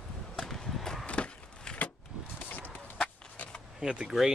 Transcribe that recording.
We got the gray